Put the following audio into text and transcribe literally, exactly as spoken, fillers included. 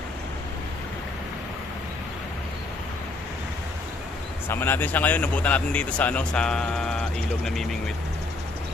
Sama natin siya ngayon, nabutan natin dito sa ano sa ilog na Mimingwit.